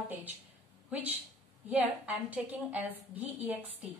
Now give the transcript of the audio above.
Voltage, which here I am taking as Vext.